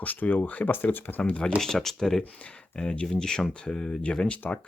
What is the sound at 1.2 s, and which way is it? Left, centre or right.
Speech, left.